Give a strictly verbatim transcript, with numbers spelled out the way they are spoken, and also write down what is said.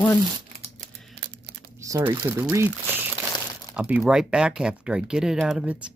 One. Sorry for the reach. I'll be right back after I get it out of its